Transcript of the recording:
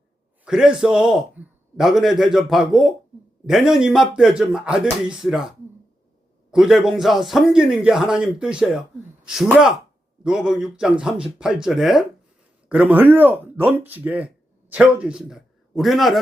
그래서 나그네 대접하고 내년 이맘때쯤 아들이 있으라. 구제봉사 섬기는 게 하나님 뜻이에요. 주라. 누가복음 6장 38절에 그러면 흘러 넘치게 채워주신다. 우리나라.